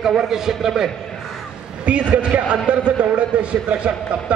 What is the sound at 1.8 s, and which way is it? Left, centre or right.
A man's voice, right.